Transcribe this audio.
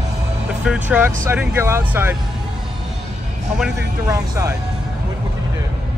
The food trucks. I didn't go outside. I went to the wrong side. What can you do?